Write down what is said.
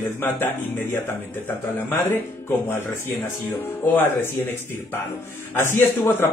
Les mata inmediatamente, tanto a la madre como al recién nacido o al recién extirpado. Así estuvo atrapado.